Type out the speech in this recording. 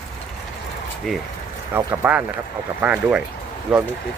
นี่เอากลับบ้านนะครับ เอากลับบ้านด้วยรอน